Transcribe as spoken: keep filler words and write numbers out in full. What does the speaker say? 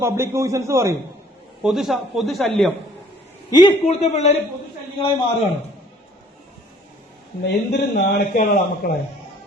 Public nuisance പറയും, പൊതു പൊതുശല്യം. ഈ സ്കൂളത്തെ പിള്ളേര് പൊതുശല്യങ്ങളായി മാറുകയാണ്. എന്തൊരു നാണക്കേടാണ് മക്കളെ.